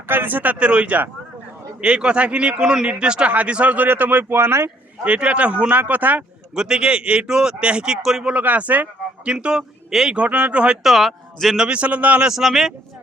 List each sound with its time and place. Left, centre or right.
0.1 s a man's voice: right
5.0 s a man's voice: right
6.5 s a man's voice: centre
8.3 s a man's voice: right; by 10.2 s centre
10.2 s a man's voice: right
10.8 s speech: centre
11.5 s a man's voice: centre
12.3 s speech: centre